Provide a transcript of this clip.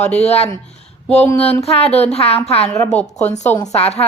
เดือน วงเงินค่าเดินทางผ่านระบบขนส่งสาธา